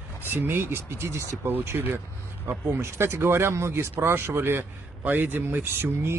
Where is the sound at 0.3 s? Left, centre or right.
Right.